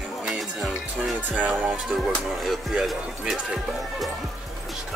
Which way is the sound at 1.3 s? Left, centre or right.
Right.